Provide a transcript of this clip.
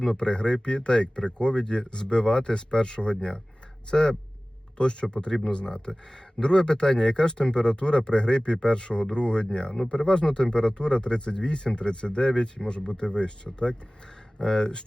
При грипі, та як при ковіді, збивати з першого дня. Це то, що потрібно знати. Друге питання: яка ж температура при грипі першого, другого дня? Ну, переважно температура 38, 39, може бути вища, так?